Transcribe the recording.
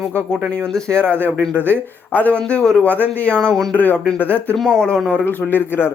கூட்டணி வந்து சேராது அப்படின்றது அது வந்து ஒரு வதந்தியான ஒன்று அப்படின்றத திருமாவளவன் அவர்கள் சொல்லியிருக்கிறார்.